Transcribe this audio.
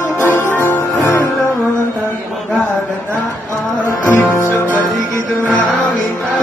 Lamang ang gagana sa paligid ng langit.